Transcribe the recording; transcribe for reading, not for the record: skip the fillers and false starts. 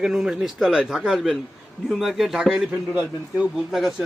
নিচতলায়। ঢাকা আসবেন, new market, Dhaka elephant road আসবেন, কেউ ভুলতা গাছে।